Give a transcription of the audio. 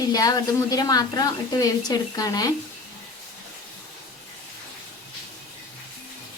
ഇല്ല, വെറുതെ മുതിര മാത്രം ഇട്ട് വേവിച്ചെടുക്കുകയാണേ.